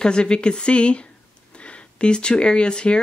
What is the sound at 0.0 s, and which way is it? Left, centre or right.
Speech, centre.